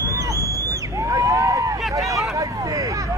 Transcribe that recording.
Nice.